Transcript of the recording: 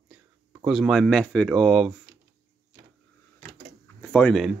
Because of my method of foaming,